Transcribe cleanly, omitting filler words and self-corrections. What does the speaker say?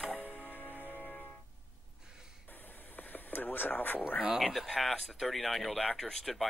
And what's it all for? In the past, the 39-year-old actor stood by.